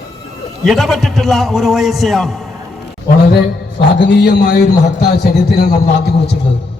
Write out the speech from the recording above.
ഇടപെട്ടിട്ടുള്ള ഒരു OSA ആണ്. വളരെ ശ്ലാഘനീയമായ ഒരു മഹത്തായ ചരിത്രത്തിനാണ് നമ്മൾ ആദ്യം കുറിച്ചിട്ടുള്ളത്.